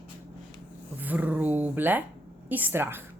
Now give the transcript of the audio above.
Wróble i strach.